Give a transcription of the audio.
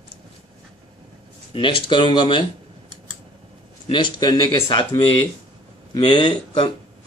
Next करूंगा मैं। Next करने के साथ में मैं।